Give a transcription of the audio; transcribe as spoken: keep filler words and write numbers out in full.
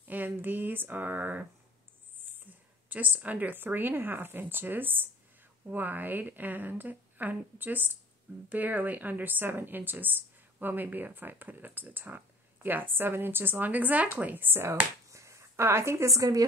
And these are just under three and a half inches wide and just barely under seven inches. Well, maybe if I put it up to the top. Yeah, seven inches long exactly. So uh, I think this is gonna be a